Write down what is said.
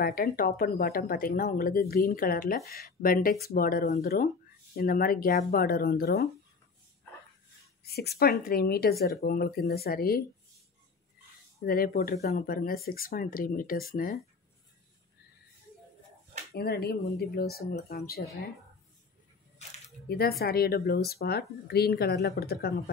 Pattern top and bottom பார்த்தீங்கன்னா உங்களுக்கு green கலரில் பென்டெக்ஸ் பார்டர் வந்துடும். இந்த மாதிரி கேப் பார்டர் வந்துடும். 6.3 மீட்டர்ஸ் இருக்கும் உங்களுக்கு இந்த சாரீ. இதிலே போட்டிருக்காங்க பாருங்கள், 6.3 மீட்டர்ஸ்னு. இதனுடைய முந்தி ப்ளவுஸ் உங்களுக்கு காமிச்சிடுறேன். இதான் சாரியோட blouse part. Green கலரில் கொடுத்துருக்காங்க.